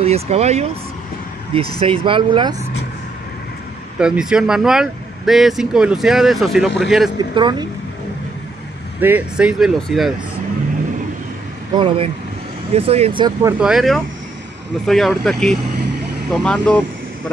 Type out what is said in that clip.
10 caballos, 16 válvulas, transmisión manual de 5 velocidades, o si lo prefieres Tiptronic de 6 velocidades. ¿Cómo lo ven? Yo estoy en SEAT Puerto Aéreo, lo estoy ahorita aquí tomando.